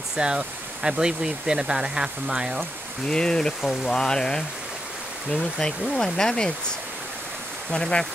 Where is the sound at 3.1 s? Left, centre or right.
Centre.